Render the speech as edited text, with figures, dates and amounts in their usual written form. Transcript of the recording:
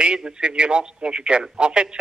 De ces violences conjugales. En fait,